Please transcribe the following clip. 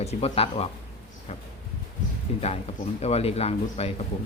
สิบ่ตัดออกครับ สิ่งใดครับผมแต่ว่าเลขล่างหลุดไปครับผม